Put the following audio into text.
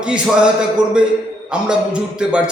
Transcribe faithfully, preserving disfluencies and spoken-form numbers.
কি সহায়তা করবে আমরা বুঝে উঠতে পারছি।